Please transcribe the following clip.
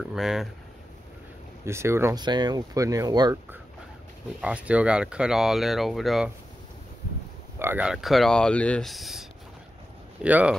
Man. You see what I'm saying? We're putting in work. I still gotta cut all that over there. I gotta cut all this. Yeah.